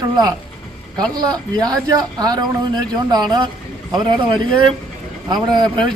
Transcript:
ഉള്ള കള്ള വ്യാജ ആരോപണം ഉന്നയിച്ചുകൊണ്ടാണ് അവരവിടെ വരികയും അവിടെ.